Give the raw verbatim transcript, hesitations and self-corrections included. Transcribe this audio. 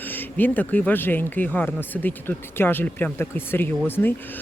Він такий важенький, гарно сидить. Тут тяжель прям такий серйозний.